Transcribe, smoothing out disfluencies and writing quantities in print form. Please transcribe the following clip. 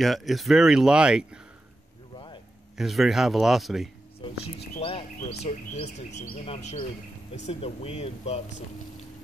Yeah, it's very light. You're right. And it's very high velocity. So it shoots flat for a certain distance, and then I'm sure they said the wind bucks them.